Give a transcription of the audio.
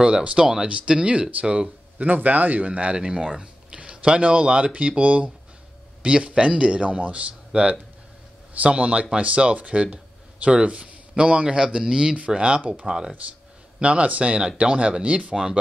Pro that was stolen. I just didn't use it. So there's no value in that anymore. So I know a lot of people be offended almost that someone like myself could sort of no longer have the need for Apple products. Now, I'm not saying I don't have a need for them, but